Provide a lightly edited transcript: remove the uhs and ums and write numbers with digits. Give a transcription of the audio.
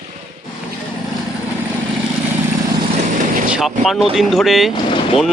56 দিন ধরে বন্যা।